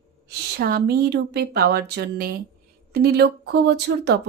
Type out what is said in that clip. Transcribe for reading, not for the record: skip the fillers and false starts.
স্বামী রূপে পাওয়ার জন্যে তিনি লক্ষ বছর।